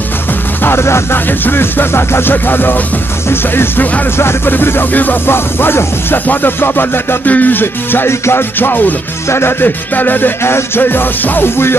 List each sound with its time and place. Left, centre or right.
0.7 s music: left
10.4 s music: left